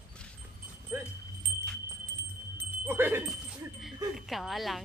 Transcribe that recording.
ขาหลัง